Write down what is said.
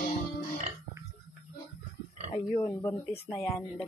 Ayun, buntis na yan.